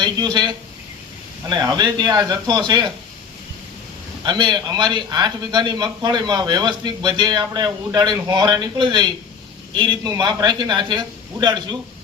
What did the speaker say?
થઈ ગયું છે. અને હવે જે આ જથ્થો છે, અમે અમારી 8 વીઘાની મગફળીમાં વ્યવસ્થિત બધે આપણે ઉડાડીને હોહરા નીકળી જઈ એ રીતનું માપ રાખીને હાથે ઉડાડશું.